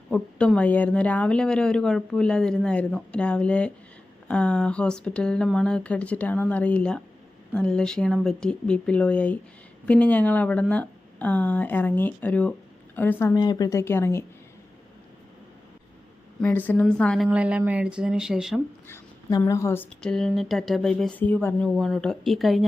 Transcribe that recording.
ഒട്ടും വയ്യായിരുന്നു. രാവിലെ വരെ ഒരു കുഴപ്പമില്ലാതിരുന്നായിരുന്നു. രാവിലെ ഹോസ്പിറ്റലിൻ്റെ മണമൊക്കെ അടിച്ചിട്ടാണോന്നറിയില്ല, നല്ല ക്ഷീണം പറ്റി, BP ലോയായി. പിന്നെ ഞങ്ങൾ അവിടെ നിന്ന് ഇറങ്ങി. ഒരു സമയമായപ്പോഴത്തേക്ക് ഇറങ്ങി. മെഡിസിനും സാധനങ്ങളെല്ലാം മേടിച്ചതിന് ശേഷം നമ്മൾ ഹോസ്പിറ്റലിന് tata bye bye see you പറഞ്ഞു പോവാണ് കേട്ടോ. ഈ കഴിഞ്ഞ.